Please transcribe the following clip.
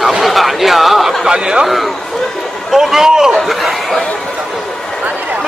아프리카 아니야. 아프리카 아니에요? 어, 매워!